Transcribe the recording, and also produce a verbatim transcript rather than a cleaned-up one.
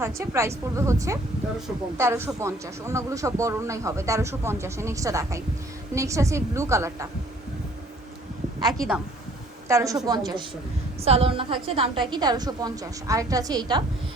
থাকছে, প্রাইস পড়বে হচ্ছে তেরোশো পঞ্চাশ। তেরোশো পঞ্চাশ। অন্যগুলো সব বড় ওড়নাই হবে, তেরোশো পঞ্চাশে। নেক্সটটা দেখাই। নেক্সট আছে ব্লু কালারটা, একই দাম তেরোশো পঞ্চাশ। সালোয়ার থাকছে, দামটা একই তেরোশো পঞ্চাশ। আরেকটা আছে এইটা।